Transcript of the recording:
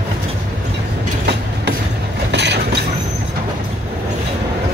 (no speech)